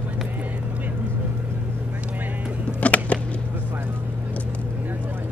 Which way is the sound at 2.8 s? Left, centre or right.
Left.